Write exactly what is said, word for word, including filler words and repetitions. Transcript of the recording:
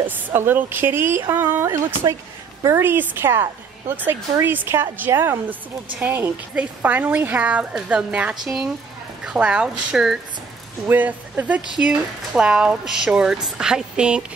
A little kitty. Oh, it looks like Birdie's cat. It looks like Birdie's cat Jem, this little tank. They finally have the matching cloud shirts with the cute cloud shorts. I think.